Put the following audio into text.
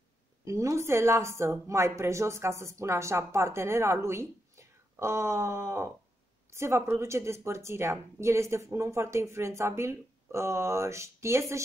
nu se lasă mai prejos, ca să spun așa, partenera lui, se va produce despărțirea. El este un om foarte influențabil, știe să-și